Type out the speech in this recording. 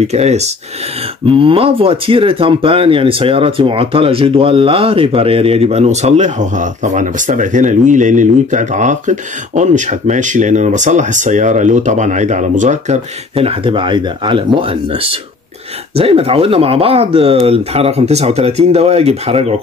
S. Ma voiture est en panne، يعني سيارتي معطلة، je dois la réparer، يجب أن أصلحها. طبعا أنا بستبعد هنا lui لأن lui بتاعت عاقل، on مش هتماشي لأن أنا بصلح السيارة، le طبعا عايدة على مذكر، هنا هتبقى عايدة على مؤنث. زي ما اتعودنا مع بعض، الامتحان رقم 39 ده واجب هراجعه.